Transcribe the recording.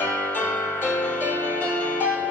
(no speech)